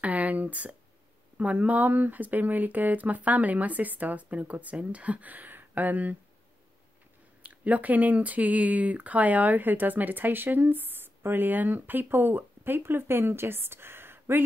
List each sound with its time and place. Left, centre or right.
0.0 s speech: right
7.4 s speech: right